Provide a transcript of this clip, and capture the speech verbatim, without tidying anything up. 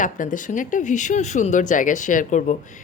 আপনাদের সঙ্গে একটা ভীষণ সুন্দর জায়গা শেয়ার করব।